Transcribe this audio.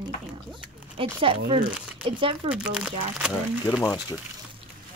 Anything else. Except for Bo Jackson. All right, get a monster.